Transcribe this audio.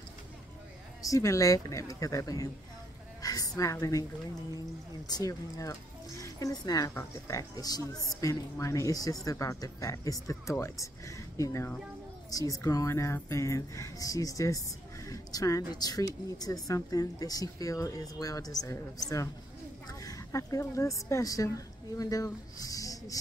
She's been laughing at me because I've been smiling and grinning and tearing up. And it's not about the fact that she's spending money. It's just about the fact, it's the thought, you know. She's growing up and she's just trying to treat me to something that she feels is well deserved. So I feel a little special, even though